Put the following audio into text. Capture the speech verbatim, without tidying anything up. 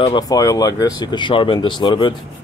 Have a file like this, you could sharpen this a little bit.